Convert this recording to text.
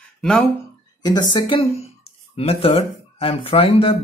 Now in the second method, I am trying the